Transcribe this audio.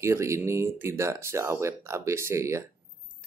Kir ini tidak seawet ABC ya.